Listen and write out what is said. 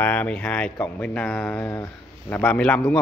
32 cộng với là 35 đúng không?